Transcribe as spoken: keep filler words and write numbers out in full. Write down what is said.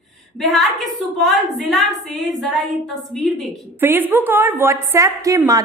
बिहार के सुपौल जिला से जरा ये तस्वीर देखिए। फेसबुक और व्हाट्सएप के माध्यम।